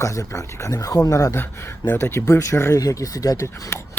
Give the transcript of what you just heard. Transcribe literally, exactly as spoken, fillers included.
Показує практика. Не Верховна Рада, не от ті бивші риги, які сидять тут.